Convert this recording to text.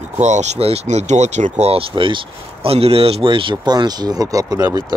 Your crawl space and the door to the crawl space. Under there is where your furnaces hook up and everything.